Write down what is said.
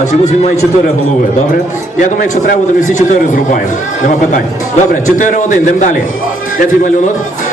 Чомусь він має чотири голови, добре? Я думаю, якщо треба, то ми всі чотири зрубаємо. Нема питань. Добре, 4-1, йдемо далі. Де твій малюнок?